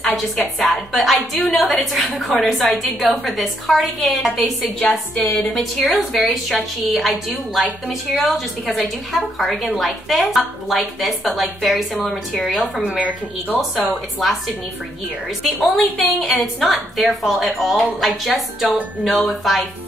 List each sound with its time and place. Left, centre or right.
0.0 s a woman's voice: centre
5.5 s a woman's voice: centre
12.7 s a woman's voice: right
13.6 s a woman's voice: centre
15.4 s a woman's voice: centre